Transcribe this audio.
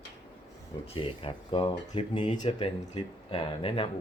โอเคครับ ก็คลิปนี้จะเป็นคลิปแนะนำอุ